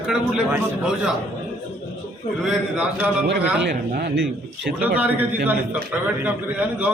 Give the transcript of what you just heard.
ఎక్కడ కూడా లేకుండా బహుశా 28 రాష్ట్రాలలో ఒకటో తారీఖే జీతాలు ఇస్తారు, ప్రైవేట్ కంపెనీ కానీ.